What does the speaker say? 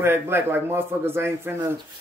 Kodak Black. Like, motherfuckers ain't finna.